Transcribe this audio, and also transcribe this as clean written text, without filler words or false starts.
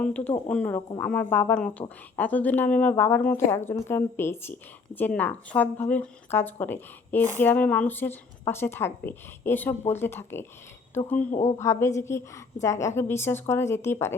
অন্তত অন্যরকম, আমার বাবার মতো। এতদিন আমি আমার বাবার মতো একজনকে আমি পেয়েছি যে না সৎভাবে কাজ করে, এই গ্রামের মানুষের পাশে থাকবে, এসব বলতে থাকে। তখন ও ভাবে যে কি, যাক, একে বিশ্বাস করা যেতেই পারে।